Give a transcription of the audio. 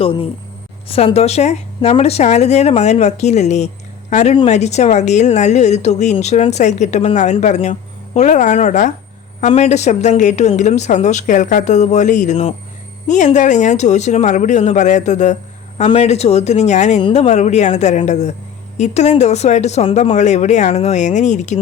തോന്നി. സന്തോഷേ, നമ്മുടെ ശാരദയുടെ മകൻ വക്കീലല്ലേ? അരുൺ മരിച്ച വകയിൽ നല്ലൊരു തുക ഇൻഷുറൻസായി കിട്ടുമെന്ന് അവൻ പറഞ്ഞു. ഉള്ളതാണോടാ? അമ്മയുടെ ശബ്ദം കേട്ടുവെങ്കിലും സന്തോഷ് കേൾക്കാത്തതുപോലെ ഇരുന്നു. നീ എന്താണ് ഞാൻ ചോദിച്ചതിന് മറുപടി ഒന്നും പറയാത്തത്? അമ്മയുടെ ചോദ്യത്തിന് ഞാൻ എന്ത് മറുപടിയാണ് തരേണ്ടത്? ഇത്രയും ദിവസമായിട്ട് സ്വന്തം മകൾ എവിടെയാണെന്നോ എങ്ങനെ ഇരിക്കുന്നു?